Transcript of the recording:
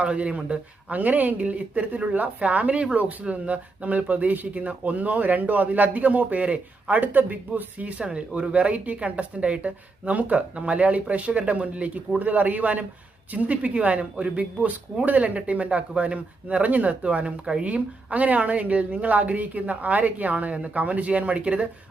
സാഹചര്യമുണ്ട്. അങ്ങനെയെങ്കിൽ ഇത്തരത്തിലുള്ള ഫാമിലി വ്ളോഗ്സിൽ നിന്ന് നമ്മൾ പ്രതീക്ഷിക്കുന്ന ഒന്നോ രണ്ടോ അതിലധികമോ പേരെ അടുത്ത ബിഗ് ബോസ് സീസണിൽ ഒരു വെറൈറ്റി കണ്ടസ്റ്റന്റായിട്ട് നമുക്ക് മലയാളി പ്രേക്ഷകരുടെ മുന്നിലേക്ക് കൂടുതൽ അറിയുവാനും ചിന്തിപ്പിക്കുവാനും ഒരു ബിഗ് ബോസ് കൂടുതൽ എന്റർടൈൻമെന്റ് ആക്കുവാനും നിറഞ്ഞു നിർത്തുവാനും കഴിയും. അങ്ങനെയാണ് എങ്കിൽ നിങ്ങൾ ആഗ്രഹിക്കുന്ന ആരൊക്കെയാണ് എന്ന് കമൻറ്റ് ചെയ്യാൻ മടിക്കരുത്.